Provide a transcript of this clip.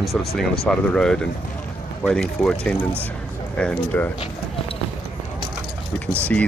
I'm sort of sitting on the side of the road and waiting for attendants, and you can see